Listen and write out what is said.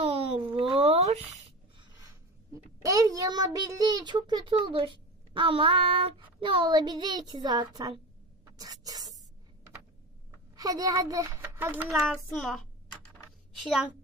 Olur? Ev yanabilir, çok kötü olur. Ama ne olabilir ki zaten? Çıs çıs. Hadi hadi hazırlansın o. Şuradan.